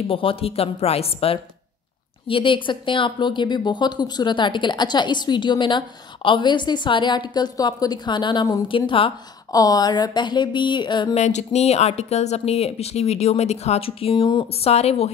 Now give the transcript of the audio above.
बहुत ही कम प्राइस पर। ये देख सकते हैं आप लोग, ये भी बहुत खूबसूरत आर्टिकल। अच्छा, इस वीडियो में ना ऑब्वियसली सारे आर्टिकल्स तो आपको दिखाना नामुमकिन था, और पहले भी मैं जितनी आर्टिकल्स अपनी पिछली वीडियो में दिखा चुकी हूँ सारे वो।